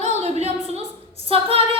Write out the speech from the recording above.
Ne oluyor biliyor musunuz? Sakarya.